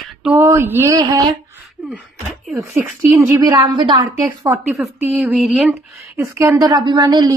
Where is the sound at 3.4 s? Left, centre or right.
Right.